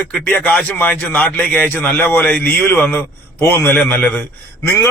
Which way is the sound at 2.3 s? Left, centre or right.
Centre.